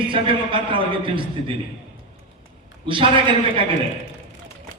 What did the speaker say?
ಸಭೆ ಮುಖಾಂತರ ಅವರಿಗೆ ತಿಳಿಸ್ತಿದ್ದೀನಿ, ಹುಷಾರಾಗಿರ್ಬೇಕಾಗಿದೆ.